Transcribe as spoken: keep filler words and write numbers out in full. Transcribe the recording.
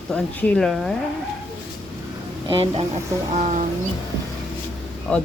Ito ang chiller. And ang ato ang.